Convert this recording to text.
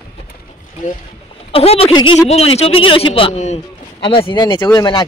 ꯑꯍꯣꯕ ꯈꯤꯔꯀꯤꯁꯤꯕꯨ ꯃꯅꯤ ꯆꯣꯕꯤꯒꯤꯔꯣ ꯁꯤꯕꯣ? ꯑꯃꯁꯤꯅꯅꯦ ꯆꯧꯕꯤ ꯃꯅꯥꯛ꯫